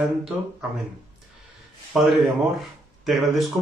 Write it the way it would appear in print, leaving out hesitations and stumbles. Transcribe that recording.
Santo. Amén. Padre de amor, te agradezco.